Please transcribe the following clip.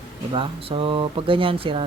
Diba? So, pag ganyan, sira.